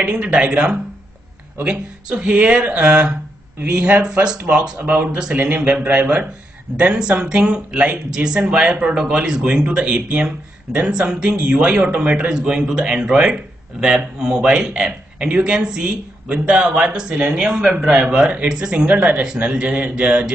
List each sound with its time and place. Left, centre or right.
0.0 s speech: centre
6.9 s speech: centre